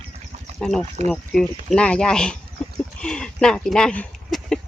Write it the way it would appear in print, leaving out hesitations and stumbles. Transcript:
มานกนกอยู่หน้ายาย หน้าพี่นาง